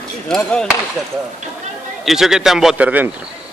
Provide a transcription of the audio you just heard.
Iso que ten botes dentro.